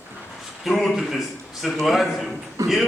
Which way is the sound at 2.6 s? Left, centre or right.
Right.